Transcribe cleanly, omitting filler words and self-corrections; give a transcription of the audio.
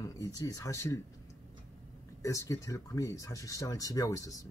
이지 사실 SK텔레콤이 사실 시장을 지배하고 있었습니다.